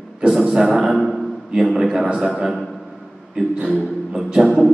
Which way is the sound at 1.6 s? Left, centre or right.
Centre.